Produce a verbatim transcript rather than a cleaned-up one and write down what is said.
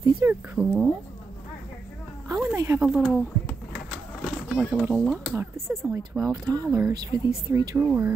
These are cool. Oh, and they have a little, like a little lock. This is only twelve dollars for these three drawers.